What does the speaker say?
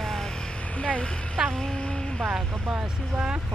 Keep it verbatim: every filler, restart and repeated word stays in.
ได้ตังบ่าก็บ่าสิว่า